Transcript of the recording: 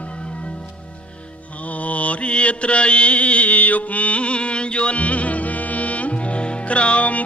អរាត្រីយប់យន្តក្រោម។